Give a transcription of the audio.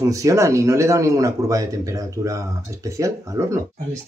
Funcionan y no le he dado ninguna curva de temperatura especial al horno.